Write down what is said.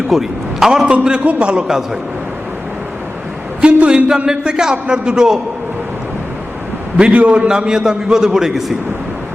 করি, আমার তদবিরে খুব ভালো কাজ হয়, কিন্তু ইন্টারনেট থেকে আপনার দুটো ভিডিও নামিয়ে তো আমি বিপদে পড়ে গেছি।